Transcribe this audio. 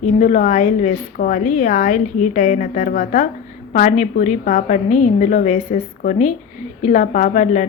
ఇందులో ఆయిల్ వేసుకోవాలి. ఈ ఆయిల్ హీట్ అయిన తర్వాత పానీపూరి పాపడ్ని ఇందులో వేసేసుకొని ఇలా పాపడ్లను.